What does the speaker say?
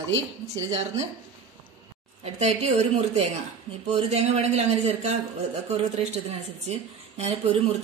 മതി മിക്സിയിൽ ചേർന്ന്. അടുത്തായിട്ട് ഒരു മുറി തേങ്ങ. ഇപ്പോൾ ഒരു തേങ്ങ വേണമെങ്കിൽ അങ്ങനെ ചേർക്കാം, അതൊക്കെ ഓരോരുത്തരുടെ ഇഷ്ടത്തിനനുസരിച്ച്. ഞാനിപ്പോൾ ഒരു മുറി